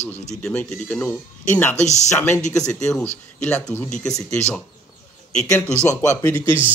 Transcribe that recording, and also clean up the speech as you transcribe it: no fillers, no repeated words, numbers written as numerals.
Aujourd'hui, demain, il te dit que non. Il n'avait jamais dit que c'était rouge. Il a toujours dit que c'était jaune. Et quelques jours encore après, il dit que